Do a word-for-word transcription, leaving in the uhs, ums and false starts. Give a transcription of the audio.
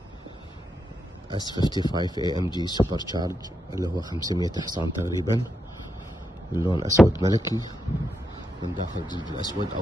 S خمسة وخمسين AMG Supercharge اللي هو خمسمية حصان تقريبا، اللون أسود ملكي، من داخل جلد الأسود.